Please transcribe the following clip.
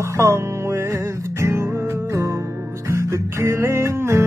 Hung with jewels, the killing.